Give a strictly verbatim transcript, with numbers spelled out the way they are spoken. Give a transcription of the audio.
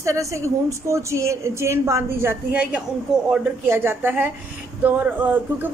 तरह से हुंड्स को चेन चेन बांध दी जाती है या उनको ऑर्डर किया जाता है तो और क्योंकि।